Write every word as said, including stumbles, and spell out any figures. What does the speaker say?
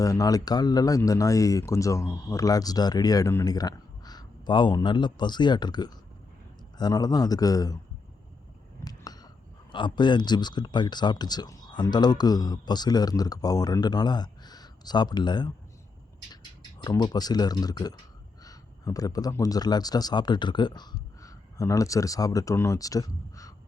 நாளைக்கு காலைலலாம் இந்த நாய் கொஞ்சம் ரிலாக்ஸ்டாக ரெடி ஆகிடும்னு நினைக்கிறேன். பாவம், நல்ல பசியாட்டிருக்கு. அதனால தான் அதுக்கு அப்போயே அஞ்சு பிஸ்கட் பாக்கெட் சாப்பிட்டுச்சு. அந்தளவுக்கு பசியில் இருந்திருக்கு பாவம். ரெண்டு நாளாக சாப்பிடல, ரொம்ப பசியில் இருந்திருக்கு. அப்புறம் இப்போ தான் கொஞ்சம் ரிலாக்ஸ்டாக சாப்பிட்டுட்ருக்கு. அதனால் சரி சாப்பிடட்டும்னு வச்சுட்டு.